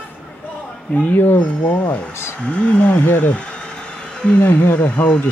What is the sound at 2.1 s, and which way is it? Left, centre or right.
Speech, left.